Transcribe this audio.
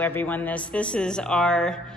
Everyone this. This is our